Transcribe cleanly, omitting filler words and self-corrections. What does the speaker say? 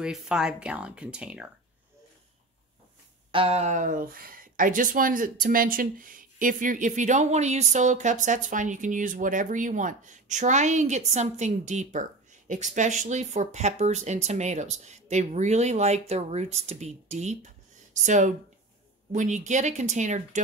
A 5-gallon container. I just wanted to mention, if you don't want to use Solo cups, that's fine. You can use whatever you want. Try and get something deeper, especially for peppers and tomatoes. They really like their roots to be deep. So when you get a container,